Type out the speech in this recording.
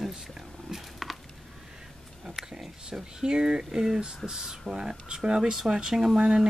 Is that one. Okay, so here is the swatch, but I'll be swatching them on an